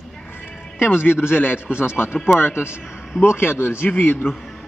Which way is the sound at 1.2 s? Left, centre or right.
Left.